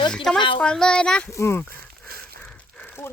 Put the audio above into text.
จะไม่สอนเลยนะ อืม